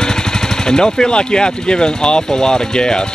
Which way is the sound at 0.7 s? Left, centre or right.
Centre.